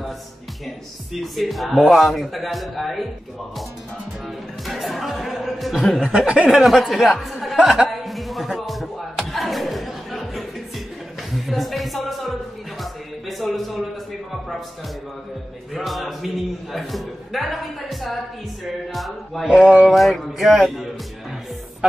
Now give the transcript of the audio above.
You can't sit. Sit up. Mukhang. Sa Tagalog ay? Hindi ka makaupo. Ayun na naman sila. Sa Tagalog ay, hindi mo kami maupuan. Tapos may solo-solo din dito kasi. May solo-solo, tapos may mga props kami, mga ganun. May drums, meaning ano. Na nakita niyo sa teaser ng Oh my God.